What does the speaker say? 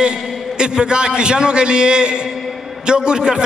इस प्रकार किसानों के लिए जो कुछ कर।